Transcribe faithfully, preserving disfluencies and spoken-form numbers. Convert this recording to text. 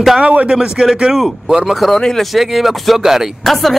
Taanga wada maskalakaluu. War makaroonihii la sheegayay baa ku soo gaadhay. Qasab.